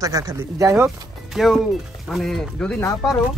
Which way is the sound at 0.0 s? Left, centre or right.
Centre.